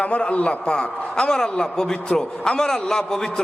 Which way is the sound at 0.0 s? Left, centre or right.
Left.